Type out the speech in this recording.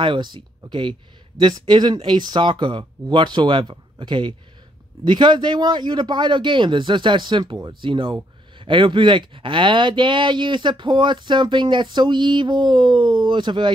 Piracy, okay? This isn't a sucker whatsoever, okay? Because they want you to buy their game. It's just that simple. It's, you know, and you'll be like, how dare you support something that's so evil, or something like